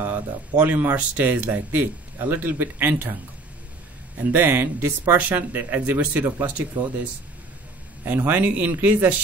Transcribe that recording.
The polymer stays like this, a little bit entangled, and then dispersion, the exhibits pseudoplastic flow this, and when you increase the